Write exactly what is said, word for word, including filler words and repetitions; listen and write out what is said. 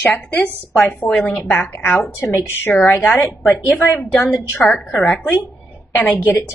Check this by foiling it back out to make sure I got it, but if I've done the chart correctly and I get it to